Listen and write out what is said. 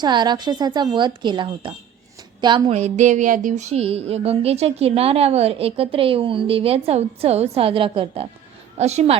राक्षसाचा वध केला होता. त्यामुळे देव या दिवशी गंगेच्या किनाऱ्यावर एकत्र येऊन देव्याचा उत्सव साजरा करतात अशी.